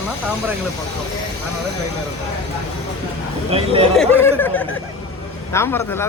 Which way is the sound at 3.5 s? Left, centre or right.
Centre.